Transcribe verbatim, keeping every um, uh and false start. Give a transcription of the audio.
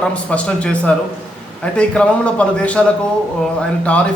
Trump స్పష్టం చేశారు. అయితే ఈ క్రమంలో పలు దేశాలకు ఆ, ఆయన టారిఫ్.